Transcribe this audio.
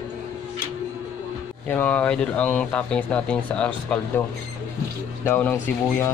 Yan mga idol ang toppings natin sa arroz caldo. Dahon ng sibuyas.